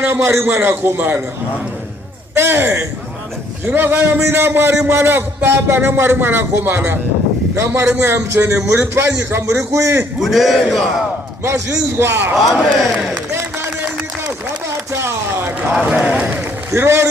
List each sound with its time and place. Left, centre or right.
0.1 s a man's voice: right
2.3 s a man's voice: right
7.5 s a man's voice: right
10.2 s speech: centre
11.4 s a man's voice: right
12.4 s speech: centre
13.3 s speech: right
14.9 s a sound: right
16.1 s run: right
16.7 s a man's voice: right